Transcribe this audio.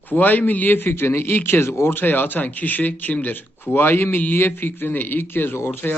Kuvayi Milliye fikrini ilk kez ortaya atan kişi kimdir? Kuvayi Milliye fikrini ilk kez ortaya